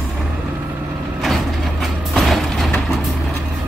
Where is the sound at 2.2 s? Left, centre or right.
Centre.